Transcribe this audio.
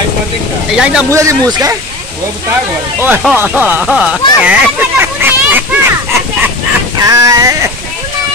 Pode deixar. E ainda muda de música, é? Vou botar agora. Ó, ó, ó, ó. É.